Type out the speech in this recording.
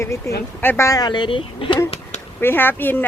Everything I buy already. We have in.